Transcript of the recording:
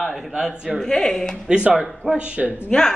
That's your... Okay. These are questions. Yeah.